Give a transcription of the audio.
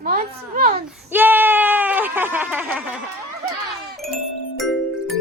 Months, months. Yay!